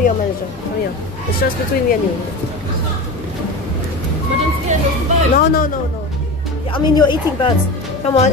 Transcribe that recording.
Here, manager. Come here. It's just between me and you. But I'm scared of birds. No, no, no, no. I mean, you're eating birds. Come on.